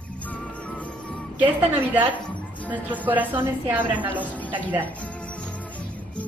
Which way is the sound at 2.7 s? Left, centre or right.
Right.